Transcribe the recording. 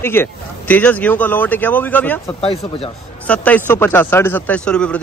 देखिए तेजस गेहूं का लॉट है, क्या भाव बिका भैया? 2750। 2750, 2750 रुपये प्रति।